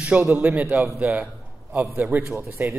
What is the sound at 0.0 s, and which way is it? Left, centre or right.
A man's voice, right.